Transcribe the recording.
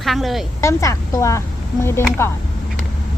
ข้างเลย เริ่มจากตัวมือดึงก่อน